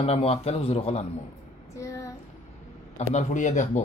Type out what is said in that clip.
আমরা মোয়াক্কেল হুজুর অকল আনমু। আপনার ফুড়িয়ে দেখবো।